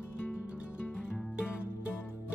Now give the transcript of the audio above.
(no speech)